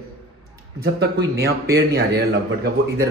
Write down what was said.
जब तक कोई नया पेड़ नहीं आ जाएगा लव बर्ड का, वो इधर।